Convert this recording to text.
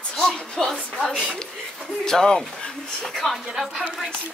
Jump. She can't get up. I was like, she.